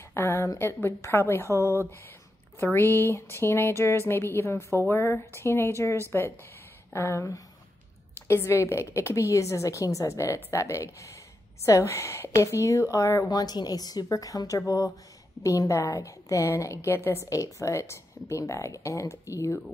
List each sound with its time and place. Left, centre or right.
0.1 s a woman's voice: left
13.3 s a woman's voice: left